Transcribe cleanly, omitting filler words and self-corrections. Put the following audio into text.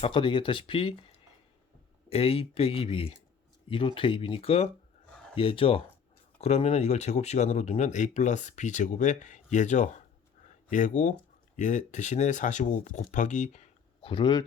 아까도 얘기했다시피 a 빼기 b 2루트 ab니까 얘죠. 그러면은 이걸 제곱식 안으로 두면 a 플러스 b 제곱에 얘죠. 얘고 얘 대신에 45 곱하기 9를.